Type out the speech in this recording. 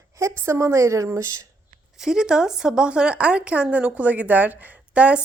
Hep zaman ayırırmış. Frida sabahları erkenden okula gider, ders.